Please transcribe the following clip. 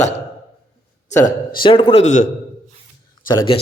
चला, शर्ट कुठे तुझं? चला घ्या.